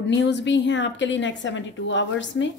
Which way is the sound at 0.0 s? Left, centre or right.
Left.